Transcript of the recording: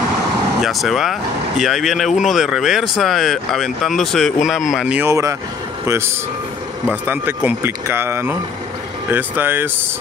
Ya se va. Y ahí viene uno de reversa, aventándose una maniobra pues bastante complicada, ¿no? Esta es